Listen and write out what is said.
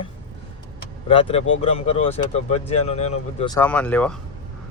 રાત્રે પ્રોગ્રામ કરવો છે તો ભજીયાનો ને એનો બધો સામાન લેવા.